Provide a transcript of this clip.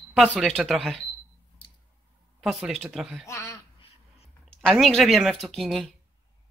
Posól jeszcze trochę. Posól jeszcze trochę. Ale nie grzebiemy w cukinii.